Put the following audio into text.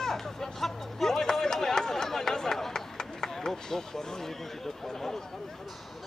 Давай, давай, давай, Аса, нормально, Аса. Доп, доп бар ма? Екінші доп бар ма?